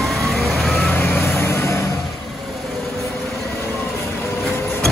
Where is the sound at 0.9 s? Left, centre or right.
Left.